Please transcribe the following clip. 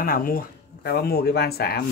Nào mua, các bác mua cái van xả.